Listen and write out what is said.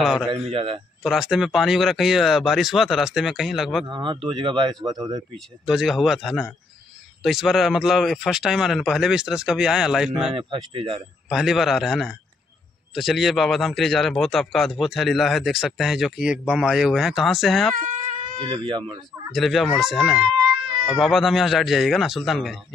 खड़ा हो रहा है। गर्मी ज़्यादा है। तो रास्ते में पानी वगैरह कहीं बारिश हुआ था रास्ते में कहीं लगभग? हाँ, दो जगह बारिश हुआ था उधर पीछे। दो जगह हुआ था ना। तो इस बार मतलब फर्स्ट टाइम आ रहे हैं, पहले भी इस तरह से कभी आए हैं लाइफ में? नहीं, फर्स्ट जा रहे हैं। पहली बार आ रहे हैं ना। तो चलिए बाबा धाम के लिए जा रहे हैं। बहुत आपका अद्भुत है लीला है, देख सकते हैं जो कि एक बम आए हुए हैं। कहाँ से हैं आप? जलेबिया मोड़ से। जलेबिया मोड़ से है ना। और बाबा धाम यहाँ डायरेक्ट जाइएगा ना सुल्तानगंज।